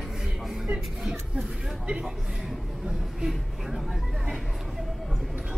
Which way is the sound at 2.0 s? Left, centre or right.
Centre.